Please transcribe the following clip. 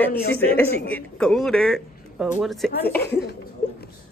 She said that she get colder. Oh, what a text.